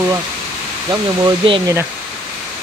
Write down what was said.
Mưa giống như mưa với em vậy nè.